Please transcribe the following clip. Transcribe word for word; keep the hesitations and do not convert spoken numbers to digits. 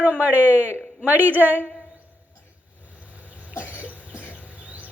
મળે, મળી જાય.